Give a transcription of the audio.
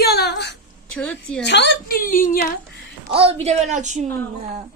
Ya. Kağıt ya. Kağıt bildiğin ya. Al bir de ben açayım ya.